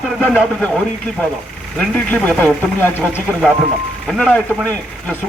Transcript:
தான் சாப்பிட்டு ஒரு இட்லி போதும், 2 இட்லி போதும். எப்ப 8 மணி ஆச்சு, சீக்கிரம் சாப்பிடணும். என்னடா 8 மணி? இல்ல.